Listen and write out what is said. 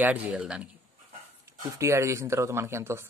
Add చేయాలి దానికి. 50 add చేసిన తర్వాత మనకి ఎంత వస్తుంది?